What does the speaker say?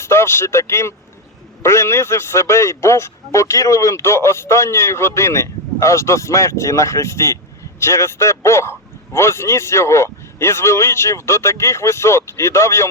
Ставши таким, принизив себе й був покірливим до останньої години, аж до смерті на хресті. Через те Бог возніс його і звеличив до таких висот і дав йому.